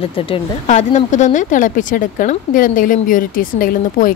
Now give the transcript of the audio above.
എടുത്തിട്ടുണ്ട്. ആദ്യം നമുക്കിതൊന്ന് തിളപ്പിച്ചെടുക്കണം. ഇതിലെന്തെങ്കിലും ഇമ്പ്യൂരിറ്റീസ് ഉണ്ടെങ്കിൽ ഒന്ന് പോയി.